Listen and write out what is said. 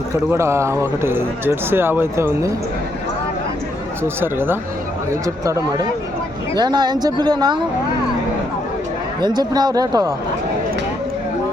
ఇక్కడ కూడా ఒకటి జెర్సీ ఆవు అయితే ఉంది, చూస్తారు కదా. ఏం చెప్తాడో మరి. ఏనా ఏం చెప్పినేనా? ఏం చెప్పినావు రేటు?